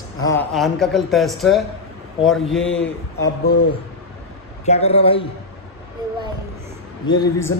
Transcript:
हाँ, आन का कल टेस्ट है और ये अब क्या कर रहा है भाई? ये रिवीजन।